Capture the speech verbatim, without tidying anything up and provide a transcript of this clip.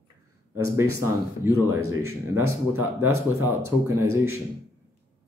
That's based on utilization, and that's without that's without tokenization.